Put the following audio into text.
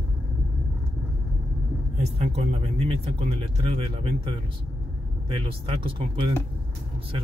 Ahí están con la vendimia, ahí están con el letrero de la venta de los tacos, como pueden observar.